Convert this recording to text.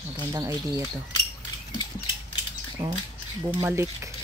Magandang idea to. Oh, bumalik.